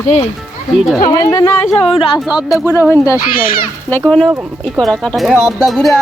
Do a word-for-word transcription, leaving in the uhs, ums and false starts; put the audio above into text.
রে। সবাই না আসা ওই রাস্তা অবদা করে হইন্দে আসি নাইলে নাকি ওখানে ই করা কাটা। এ অবদা ঘুরে।